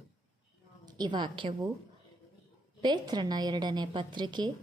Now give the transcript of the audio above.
ಈ ವಾಕ್ಯವು ಪೇತ್ರನ ಎರಡನೇ ಪತ್ರಿಕೆ.